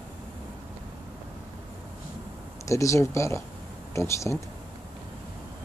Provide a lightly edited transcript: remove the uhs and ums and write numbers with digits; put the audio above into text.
They deserve better, don't you think?